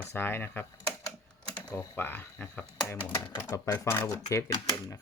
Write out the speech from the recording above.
ซ้ายนะครับ กอขวานะครับได้หมดนะครับ ต่อไปฟังระบบเทปเต็มๆนะ